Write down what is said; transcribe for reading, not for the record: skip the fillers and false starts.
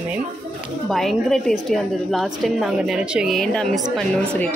பயங்கர டேஸ்டியாக இருந்தது. லாஸ்ட் டைம் நாங்கள் நினச்சோம் ஏன்டா மிஸ் பண்ணோம்னு சொல்லிட்டு.